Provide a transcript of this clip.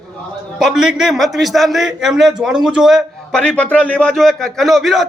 પબ્લિકની મત વિસ્તારની એમને જાણવું જોઈએ, પરિપત્ર લેવા જોઈએ, કનો વિરોધ.